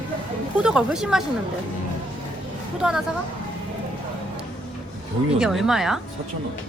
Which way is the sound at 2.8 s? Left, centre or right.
Centre.